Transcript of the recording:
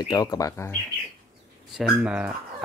Cho các bác xem.